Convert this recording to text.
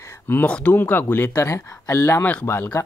मखदूम का गुलेतर है, अल्लामा इकबाल का।